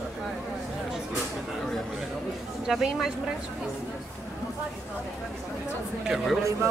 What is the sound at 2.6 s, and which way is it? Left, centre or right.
Speech, centre.